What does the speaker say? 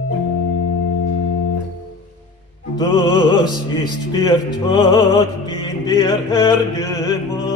Das ist der Tag, den der Herr gemacht.